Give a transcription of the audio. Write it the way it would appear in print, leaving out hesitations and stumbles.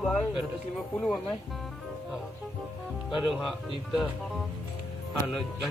150 mai. Ah. Kadang hak ite. Anu,